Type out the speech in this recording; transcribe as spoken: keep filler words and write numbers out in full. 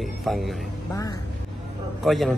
ฟังหน่อย บ้า ก็ยัง